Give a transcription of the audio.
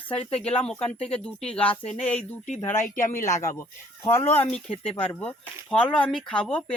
নার্সারিতে গেলাম, ওখান থেকে দুটি গাছ এনে এই দুটি ভ্যারাইটি আমি লাগাবো। ফলও আমি খেতে পারবো, ফলও আমি খাবো।